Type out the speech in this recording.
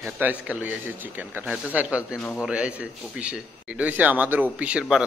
হেতা আজকাল লই আইছে চিকেন, কারণ হেতে 4-5 দিন পরে আইছে অফিসে। এটা হইছে আমাদের অফিসের।